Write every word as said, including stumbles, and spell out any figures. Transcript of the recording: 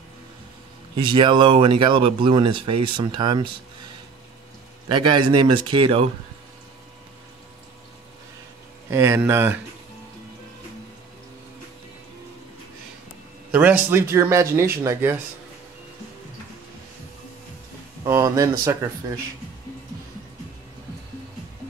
He's yellow and he got a little bit blue in his face sometimes. That guy's name is Kato. And uh, the rest leave to your imagination, I guess. Oh, and then the sucker fish.